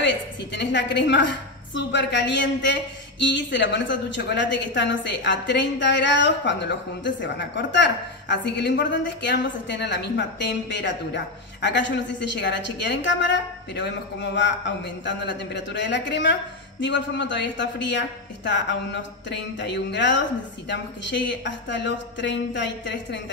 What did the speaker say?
Revés, si tenés la crema súper caliente y se la pones a tu chocolate que está, no sé, a 30 grados, cuando lo juntes se van a cortar. Así que lo importante es que ambos estén a la misma temperatura. Acá yo no sé si llegará a chequear en cámara, pero vemos cómo va aumentando la temperatura de la crema. De igual forma todavía está fría, está a unos 31 grados. Necesitamos que llegue hasta los 33,